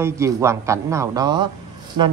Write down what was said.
Vì hoàn cảnh nào đó nên.